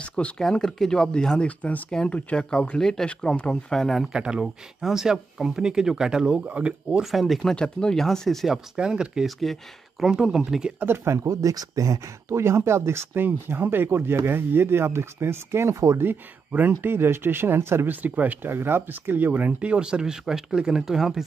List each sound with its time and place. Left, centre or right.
0.0 s a sound: centre
0.4 s speech: centre
4.1 s speech: centre
6.4 s speech: right
7.0 s speech: centre
7.5 s speech: centre
8.5 s speech: centre
9.4 s speech: centre
10.1 s speech: centre
10.8 s speech: right
11.2 s speech: right
16.0 s speech: right
16.8 s speech: right
18.0 s speech: right; by 21.2 s centre